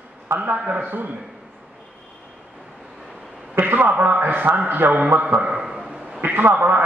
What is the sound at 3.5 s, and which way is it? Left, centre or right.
A man's voice, right.